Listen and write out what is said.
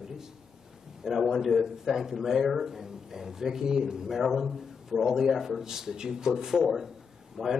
And I wanted to thank the mayor and Vicki and Marilyn for all the efforts that you put forth. My